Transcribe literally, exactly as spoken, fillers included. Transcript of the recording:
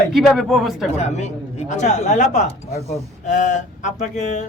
কিভাবে প্রপোজটা করবেন? আমি আচ্ছা লাইলাপা, আহ, আপনাকে।